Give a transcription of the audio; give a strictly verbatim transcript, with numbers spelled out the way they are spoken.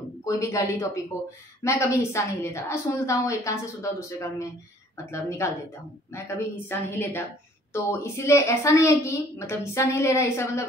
कोई भी girly topic हो, मैं कभी हिस्सा नहीं लेता। मैं सुनता हूँ, एक कान से सुनता हूँ, दूसरे कान में मतलब निकाल देता हूँ, मैं कभी हिस्सा नहीं लेता। तो इसीलिए ऐसा नहीं है कि मतलब हिस्सा नहीं ले रहा है, ऐसा मतलब।